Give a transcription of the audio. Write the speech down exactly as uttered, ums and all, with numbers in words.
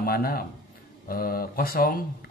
Mana eh, kosong.